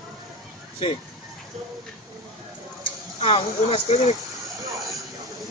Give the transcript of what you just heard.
Sì. Ah, una stradina.